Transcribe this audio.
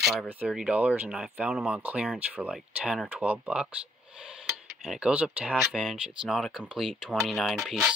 $25 or $30, and I found them on clearance for like 10 or 12 bucks. And it goes up to half inch. It's not a complete 29-piece.